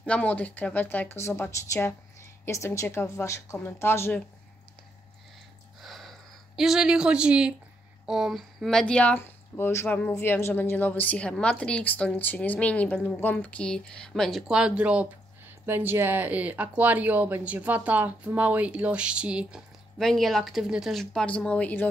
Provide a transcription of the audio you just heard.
Dla młodych krewetek, zobaczycie. Jestem ciekaw waszych komentarzy. Jeżeli chodzi o media, bo już wam mówiłem, że będzie nowy Seachem Matrix, to nic się nie zmieni, będą gąbki, będzie Qualdrop, będzie Aquario, będzie wata w małej ilości, węgiel aktywny też w bardzo małej ilości.